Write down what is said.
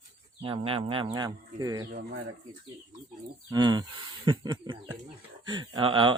งามงามงามงามคือ โยนมาแล้วกินกินกิน อืม เอาเอา